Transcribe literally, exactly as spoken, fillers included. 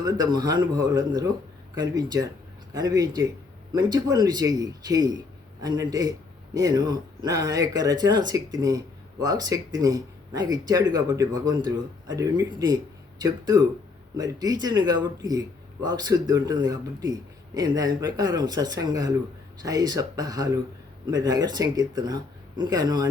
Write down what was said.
పెద్ద మహానుభావులందరూ కనిపించారు. కనిపించి మంచి పనులు చెయ్యి చెయ్యి అని అంటే నేను నా యొక్క రచనా శక్తిని, వాక్శక్తిని నాకు ఇచ్చాడు కాబట్టి భగవంతుడు, ఆ రెండింటిని చెప్తూ, మరి టీచర్ని కాబట్టి వాక్శుద్ధి ఉంటుంది కాబట్టి నేను దాని ప్రకారం సత్సంగాలు, సాయి సప్తాహాలు, మరి నగర సంకీర్తన ఇంకాను.